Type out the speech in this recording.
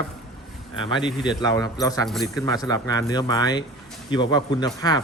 ไม้ดีทีเด็ดเราครับเราสั่งผลิตขึ้นมาสำหรับงานเนื้อไม้ที่บอกว่าคุณภาพ